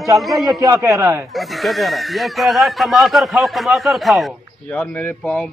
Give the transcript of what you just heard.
चल गया, ये क्या कह रहा है? क्या कह रहा है? ये कह रहा है कमा कर खाओ, कमा कर खाओ। यार मेरे पाँव।